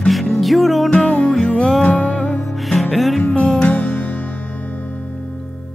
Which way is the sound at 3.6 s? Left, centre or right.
Left.